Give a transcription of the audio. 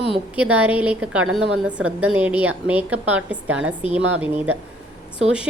മുഖ്യധാരയിലേക്ക് കടന്നുവന്ന് ശ്രദ്ധ നേടിയ മേക്കപ്പ് ആർട്ടിസ്റ്റാണ് സീമ വിനീത്. സോഷ്യൽ.